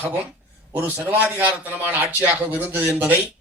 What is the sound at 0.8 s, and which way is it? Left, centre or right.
A man's voice, right.